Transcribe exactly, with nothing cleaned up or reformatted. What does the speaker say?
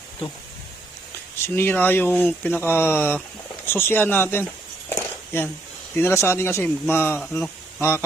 Ito. Sinira yung pinaka susian natin. Yan. Dinala sa atin kasi ma, ano, makaka